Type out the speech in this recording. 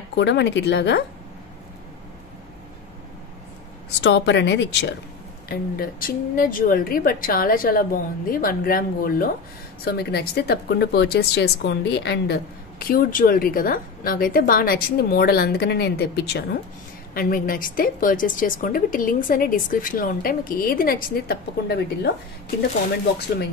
కూడా మనకి ఇట్లాగా స్టాపర్ అనేది ఇచ్చారు. అండ్ చిన్న జ్యువెలరీ బట్ చాలా చాలా బాగుంది 1 గ్రామ్ గోల్డ్లో. సో మీకు నచ్చితే తప్పకుండా పర్చేస్ చేసుకోండి. And cute jewellery కదా, నాకైతే బాగా నచ్చింది మోడల్, అందుకనే నేను తెప్పించాను. అండ్ మీకు నచ్చితే పర్చేస్ చేసుకోండి. వీటి లింక్స్ అనేవి డిస్క్రిప్షన్లో ఉంటాయి. మీకు ఏది నచ్చింది తప్పకుండా వీటిల్లో కింద కామెంట్ బాక్స్లో.